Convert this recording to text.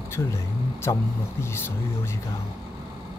出嚟咁浸落啲熱水，好似教。